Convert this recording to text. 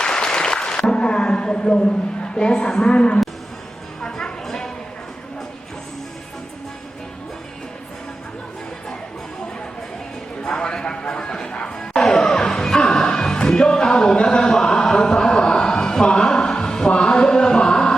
รับการอบรมและสามารถนำ ขอท่าแข็งแรงหน่อยค่ะ อ่ะ ยกตามผมนะทางขวาทางซ้ายขวา ขวา ขวายกทางขวา